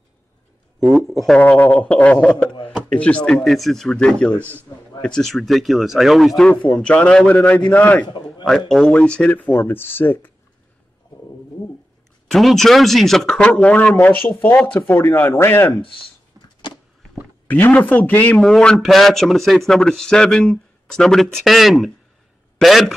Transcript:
Ooh, oh. It's just, it's ridiculous. It's just ridiculous. I always do it for him. John Elway to 99. I always hit it for him. It's sick. Dual jerseys of Kurt Warner and Marshall Faulk to 49. Rams. Beautiful game-worn patch. I'm going to say it's number to 7. It's number to 10. Bad.